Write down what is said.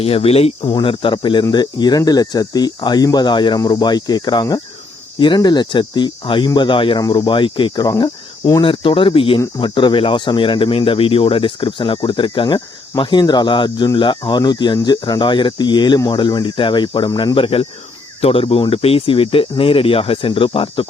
விலை ஓனர் தரப்பிலிருந்து 2,50,000 ரூபாய் கேட்குறாங்க. 2,50,000 ரூபாய் கேட்குறாங்க. ஓனர் தொடர்பு எண் மற்றும் விலாசம் இரண்டுமே இந்த வீடியோட டிஸ்கிரிப்ஷனில் கொடுத்துருக்காங்க. மஹேந்திரால அர்ஜுனில் 605 2007 மாடல் வண்டி தேவைப்படும் நண்பர்கள் தொடர்பு கொண்டு பேசிவிட்டு நேரடியாக சென்று பார்த்து.